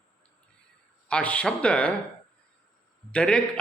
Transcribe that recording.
આ શબ્દ દરેક.